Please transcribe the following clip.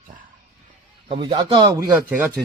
자, 그럼 이제 아까 우리가 제가